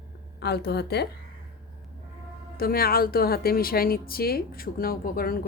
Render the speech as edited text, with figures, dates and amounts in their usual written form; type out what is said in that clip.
আলতো হাতে। তো আমি আলতো হাতে মিশাই নিচ্ছি শুকনো উপকরণ।